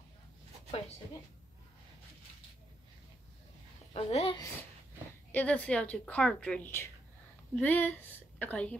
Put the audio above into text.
Wait a second. This is a CO2 cartridge. This, okay, you